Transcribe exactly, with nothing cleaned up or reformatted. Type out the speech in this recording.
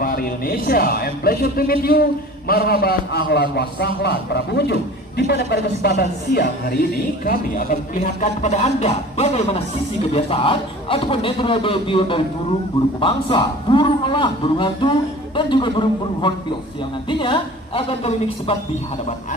Indonesia. And pleasure to meet you. Marhaban, ahlan wa sahlan para pengunjung. Di mana pada kesempatan siang hari ini kami akan memperlihatkan kepada Anda bagaimana sisi kebiasaan ataupun natural behavior dari burung-burung pemangsa, burung elang, burung hantu, dan juga burung-burung hornbill yang nantinya akan kami mix di hadapan.